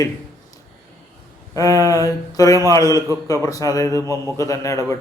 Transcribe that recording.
ഇത്രയും ആളുകൾക്കൊക്കെ പ്രശ്നം, അതായത് മമ്മൂക്ക തന്നെ ഇടപെട്ട്.